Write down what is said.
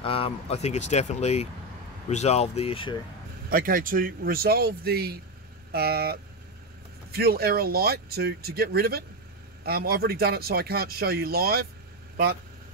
I think it's definitely resolved the issue. Okay, to resolve the fuel error light, to get rid of it, I've already done it so I can't show you live, but